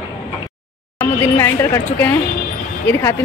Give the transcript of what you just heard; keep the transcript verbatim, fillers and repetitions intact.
निज़ामुद्दीन में एंटर कर चुके हैं, ये दिखाती।